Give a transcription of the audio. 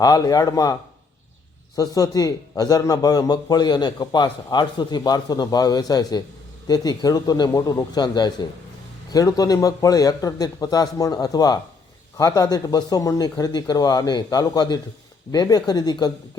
હાલ યાર્ડમાં 600થી 1000ના ભાવે મગફળી અને કપાસ 800થી 1200ના ભાવે વેચાય છે. તેથી ખેડૂતોને મોટું નુકસાન જાય છે. ખેડૂતોની મગફળી હેક્ટર દીઠ 50 મણ અથવા ખાતા દીઠ 200 મણની ખરીદી કરવા અને તાલુકા દીઠ બે બે ખરીદી.